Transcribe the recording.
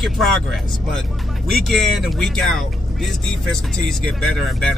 Your progress, but week in and week out, this defense continues to get better and better.